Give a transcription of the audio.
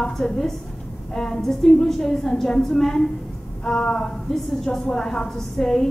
After this. And distinguished ladies and gentlemen, this is just what I have to say.